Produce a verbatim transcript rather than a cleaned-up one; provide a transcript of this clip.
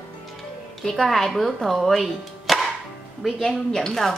Chỉ có hai bước thôi. Không biết giấy hướng dẫn đâu.